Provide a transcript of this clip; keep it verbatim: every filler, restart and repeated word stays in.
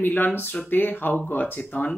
মিলন স্রোতে হও গো অচেতন।